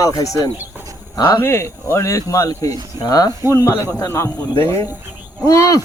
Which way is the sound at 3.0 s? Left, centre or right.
Left.